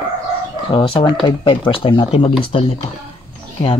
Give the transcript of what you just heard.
So sa 155, first time natin mag-install nito. Kaya